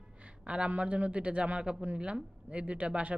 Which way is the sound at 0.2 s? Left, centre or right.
Right.